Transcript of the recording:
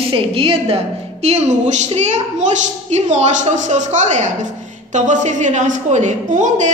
Em seguida, ilustre e mostre aos seus colegas. Então, vocês irão escolher um